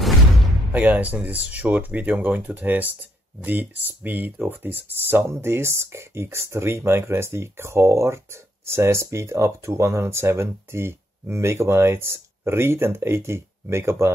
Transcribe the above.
Hi guys, in this short video I'm going to test the speed of this SanDisk Extreme microSD card. Says speed up to 170 megabytes read and 80 megabytes.